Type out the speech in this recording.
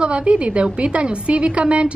Vidi da je u pitanju sivi kamenčić.